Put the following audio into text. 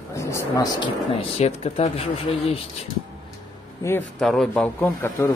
Здесь москитная сетка также уже есть. И второй балкон, который